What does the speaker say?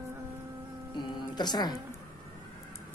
Terserah.